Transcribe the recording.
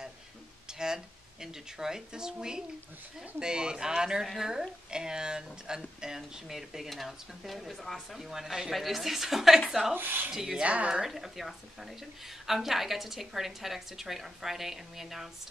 TED in Detroit this week. They honored her, and she made a big announcement there. It was awesome. You want to share? If I do say so myself, to use your word, of the Austin Foundation. Yeah, I got to take part in TEDxDetroit on Friday, and we announced